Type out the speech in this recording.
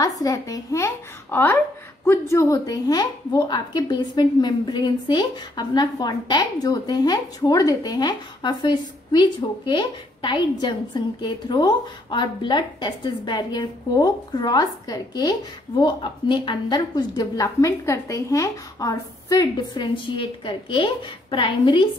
रहते हैं और कुछ जो होते हैं वो आपके बेसमेंट मेम्ब्रेन से अपना कांटेक्ट जो होते हैं छोड़ देते हैं और फिर स्क्वीज होके टाइट जंक्शन के थ्रू और blood testis barrier को क्रॉस करके वो अपने अंदर कुछ डेवलपमेंट करते हैं और फिर डिफ्रेंशिएट करके प्राइमरी।